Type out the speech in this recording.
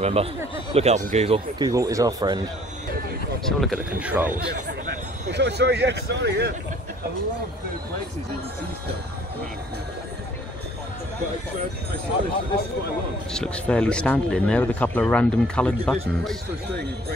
Remember, look it up on Google. Google is our friend. Let's have a look at the controls. Sorry, yeah. I love the places that you see stuff. Just looks fairly standard in there with a couple of random coloured buttons.